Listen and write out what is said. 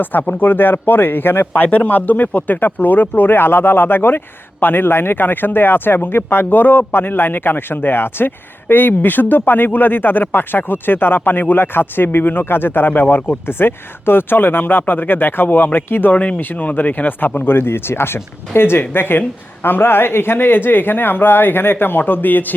স্থাপন করে দেওয়ার পরে এখানে পাইপের মাধ্যমে প্রত্যেকটা ফ্লোরে ফ্লোরে আলাদা আলাদা করে পানির লাইনের কানেকশন দেওয়া আছে এবং কি পাকঘরও পানির লাইনের কানেকশন দেওয়া আছে। এই বিশুদ্ধ পানিগুলা দিয়ে তাদের পাকশাক হচ্ছে, তারা পানিগুলা খাচ্ছে, বিভিন্ন কাজে তারা ব্যবহার করতেছে। তো চলেন আমরা আপনাদেরকে দেখাবো আমরা কি ধরনের মেশিন ওনাদের এখানে স্থাপন করে দিয়েছি। আসেন, এই যে দেখেন আমরা এখানে, এই যে এখানে আমরা এখানে একটা মোটর দিয়েছি।